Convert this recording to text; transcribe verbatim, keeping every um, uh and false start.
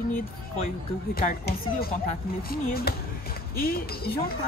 Foi o que o Ricardo conseguiu, o contrato indefinido, e juntar.